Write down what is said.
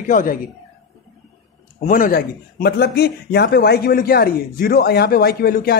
क्या हो जाएगी, 1 हो जाएगी। मतलब कि यहाँ पे y की वैल्यू क्या आ रही है, 0, और यहाँ पे y की वैल्यू क्या आ